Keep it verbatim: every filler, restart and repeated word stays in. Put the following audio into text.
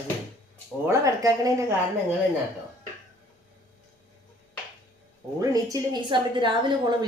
ഓളെ കിടക്കാക്കണേന്റെ കാരണം നിങ്ങൾ തന്നെ കേട്ടോ. ഓള് എണീച്ചില്ലെങ്കിൽ ഈ സമയത്ത് രാവിലെ ഓളെ.